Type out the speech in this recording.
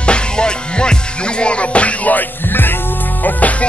Be like Mike, you wanna be like me. A